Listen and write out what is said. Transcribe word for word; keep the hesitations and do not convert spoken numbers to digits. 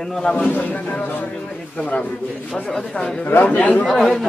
एकदम राम्रो कुरो, राम्रो कुरो।